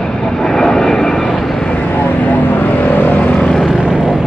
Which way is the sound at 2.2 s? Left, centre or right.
Left.